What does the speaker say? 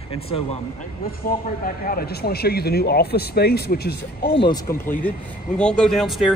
And so let's walk right back out. I just want to show you the new office space, which is almost completed. We won't go downstairs.